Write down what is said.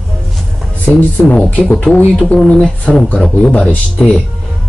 先日も結構遠いところのね、サロンからお呼ばれして、